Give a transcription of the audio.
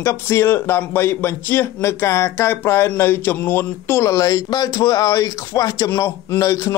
កាប់សៀលដើម្បីបញ្ជៀសនៅការកែប្រែនៅចំនួនតួលេខដែលធ្វើឲ្យខ្វះចំណុះនៅក្នុង។